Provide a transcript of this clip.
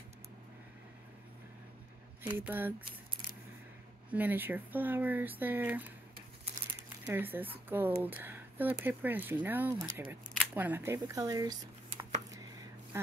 Ladybugs, miniature flowers there. There's this gold filler paper, as you know, one of my favorite colors.